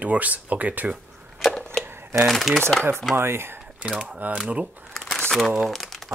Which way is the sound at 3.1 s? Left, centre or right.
Right.